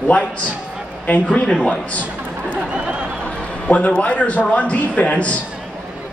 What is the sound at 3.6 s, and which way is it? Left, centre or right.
A man's voice, left.